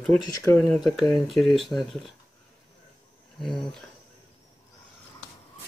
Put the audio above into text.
Точечка у него такая интересная тут. Вот.